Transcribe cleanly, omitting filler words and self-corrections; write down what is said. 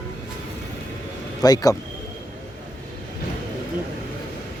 Vaikom.